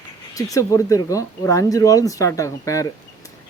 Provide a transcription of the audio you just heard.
சிக்ஸை பொறுத்து இருக்கும். ஒரு 5 ரூபாலேருந்து ஸ்டார்ட் ஆகும் பேர்.